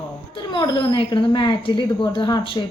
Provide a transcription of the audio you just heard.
അടുത്തൊരു മോഡൽ വന്നേക്കുന്നത് മാറ്റിൽ ഇതുപോലത്തെ ഹാർട്ട് ഷേപ്പ്.